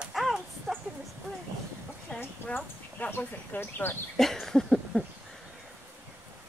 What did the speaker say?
Ow, I'm stuck in this branch. Okay, well, that wasn't good, but.